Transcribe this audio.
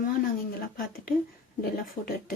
நாங்கள் இங்கெல்லாம் பார்த்துட்டு எல்லாம் ஃபோட்டோ எடுத்து.